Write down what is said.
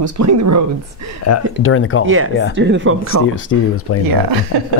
Was playing the Rhodes. During the call. Yes, during the phone call. Stevie was playing the Rhodes.